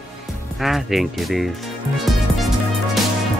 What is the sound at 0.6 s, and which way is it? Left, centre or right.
Music, centre.